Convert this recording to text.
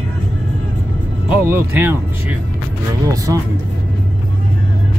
Oh, a little town, shoot, or a little something.